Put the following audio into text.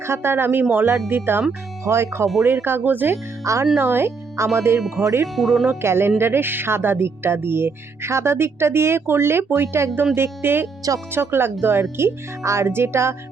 খাতার আমি মলাট দিতাম হয় খবরের কাগজে, আর নয় আমাদের ঘরের পুরনো ক্যালেন্ডারের সাদা দিকটা দিয়ে। সাদা দিকটা দিয়ে করলে বইটা একদম দেখতে চকচক লাগতো আর কি। আর যেটা